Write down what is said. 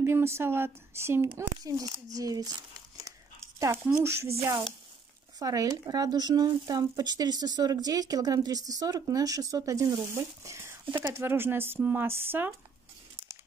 Любимый салат 7, ну, 79. Так, муж взял форель радужную, там по 449, килограмм 340 на 601 рубль. Вот такая творожная масса.